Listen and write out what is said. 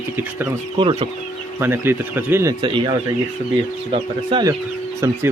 Тільки 14 курочок, у мене кліточка звільниться, і я вже їх собі сюди переселю. Самці.